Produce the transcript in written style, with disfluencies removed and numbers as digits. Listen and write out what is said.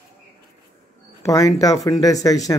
Point of intersection.